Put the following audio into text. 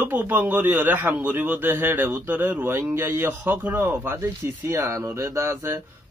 Pupong goríyore ham goríbo de héçe bútore Ruáingaye hók no fade cis yíanoré de asé